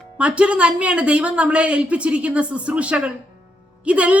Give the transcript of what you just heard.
മറ്റൊരു നന്മയാണ് ദൈവം നമ്മളെ ഏൽപ്പിച്ചിരിക്കുന്ന ശുശ്രൂഷകൾ. ഇതെല്ലാം.